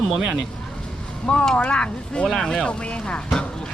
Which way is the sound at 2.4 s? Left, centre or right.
Centre.